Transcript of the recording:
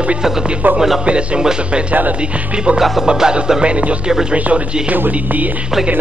Every sucker get fucked when I'm finishing with a fatality. People gossip about us, demanding your scary dream show. Did you hear what he did? Clicking.